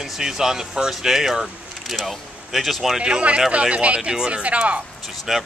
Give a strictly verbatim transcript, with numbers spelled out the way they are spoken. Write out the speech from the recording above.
Vacancies on the first day, or, you know, they just want to do it They don't wanna fill the whenever they want to do it, or vacancies at all. just never.